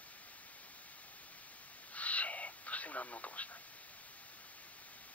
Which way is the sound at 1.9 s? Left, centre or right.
Left.